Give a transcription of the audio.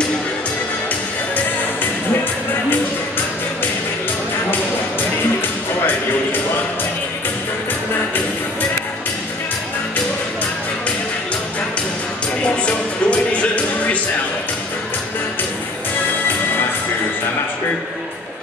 All right, you fun. On ça, 12 800. Ça marche plus, ça marche plus.